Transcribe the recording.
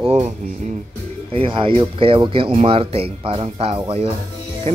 Kayo hayop, kaya huwag kayong umarteng, parang tao kayo.